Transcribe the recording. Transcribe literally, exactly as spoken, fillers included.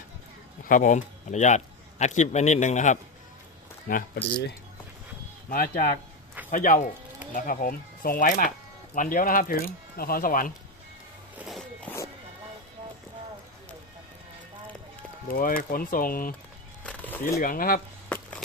ครับผมขออนุญาตอัดคลิปไว้นิดนึงนะครับ นะพอดี มาจากพะเยานะครับผมส่งไว้มาวันเดียวนะครับถึงนครสวรรค์ โดยขนส่ง สีเหลืองนะครับ